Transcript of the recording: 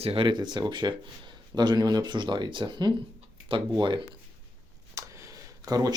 Сигарети, це вообще даже нього не обсуждається. Так буває. Короче.